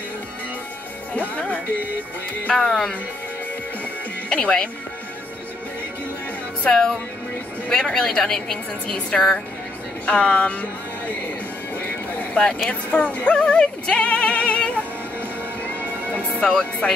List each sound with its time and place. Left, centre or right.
1.3 s speech: left
2.5 s a woman's voice: centre
4.3 s speech: centre
6.7 s a woman's voice: centre
10.0 s speech: left
12.6 s speech: left
13.3 s music: centre
16.4 s a woman's voice: centre